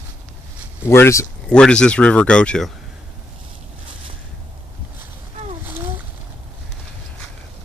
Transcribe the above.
Where does this river go to? I don't know.